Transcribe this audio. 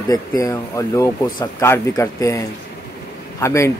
देखते हैं और लोगों को सत्कार भी करते हैं। हमें।